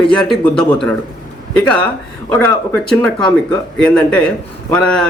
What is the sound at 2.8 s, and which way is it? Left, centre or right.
A man's voice, centre.